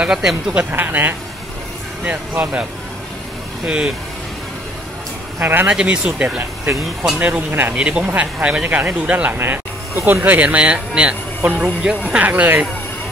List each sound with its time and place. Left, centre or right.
0.0 s speech: centre
0.6 s speech: right
3.6 s speech: centre
5.4 s speech: right
5.7 s speech: centre
7.7 s speech: centre